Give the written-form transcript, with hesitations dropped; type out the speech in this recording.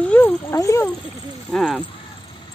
Ayo, ayo. Ha.